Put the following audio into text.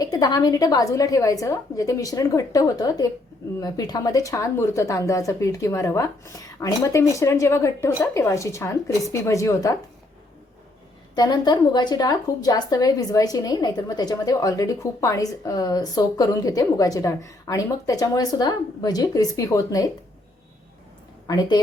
1 ते 10 मिनिटं बाजूला ठेवायचं, म्हणजे ते मिश्रण घट्ट होतं, ते पिठामध्ये छान मुरतं तांदळाचं पीठ किंवा रवा. आणि मग ते मिश्रण जेव्हा घट्ट होतं तेव्हा अशी छान क्रिस्पी भजी होतात. त्यानंतर मुगाची डाळ खूप जास्त वेळ भिजवायची नाही, नाहीतर मग त्याच्यामध्ये ऑलरेडी खूप पाणी सोक करून घेते मुगाची डाळ आणि मग त्याच्यामुळे सुद्धा भजी क्रिस्पी होत नाहीत. आणि ते